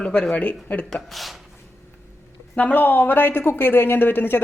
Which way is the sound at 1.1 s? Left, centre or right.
Centre.